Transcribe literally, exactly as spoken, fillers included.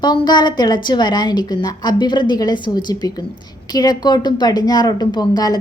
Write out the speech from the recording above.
പൊങ്കാല തിളച്ചു വരാനിരിക്കുന്ന അഭിവൃദ്ധികളെ സൂചിപ്പിക്കുന്നു. കിഴക്കോട്ടും പടിഞ്ഞാറോട്ടും പൊങ്കാല.